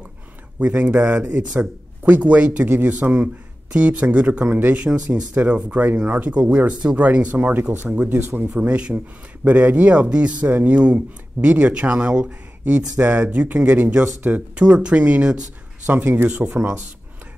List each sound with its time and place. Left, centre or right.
0.6 s speech: right
4.8 s speech: centre; by 8.5 s right
8.5 s speech: centre
15.9 s speech: right
16.5 s speech: right